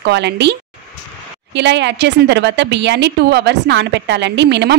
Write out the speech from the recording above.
ఇలా యాడ్ చేసిన తర్వాత బియ్యాన్ని 2 అవర్స్ నానబెట్టాలండి. మినిమం.